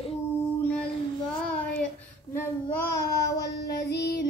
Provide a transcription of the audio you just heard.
الله والذين.